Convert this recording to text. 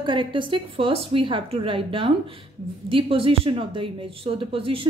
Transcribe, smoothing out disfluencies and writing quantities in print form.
Characteristic, first we have to write down the position of the image. So the position